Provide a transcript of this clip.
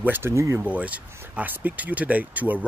Western Union Boys. I speak to you today to